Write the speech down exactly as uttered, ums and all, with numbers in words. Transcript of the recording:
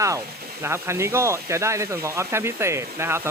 นะครับคันนี้ก็จะได้ในส่วนของออปชั่นพิเศษนะครับ